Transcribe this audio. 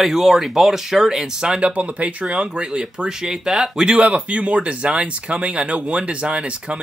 Who already bought a shirt and signed up on the Patreon, greatly appreciate that. We do have a few more designs coming. I know one design is coming.